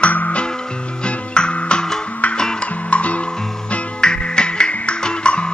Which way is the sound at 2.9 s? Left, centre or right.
Left.